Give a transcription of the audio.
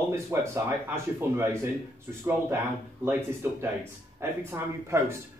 On this website, as you're fundraising, so we scroll down, latest updates. Every time you post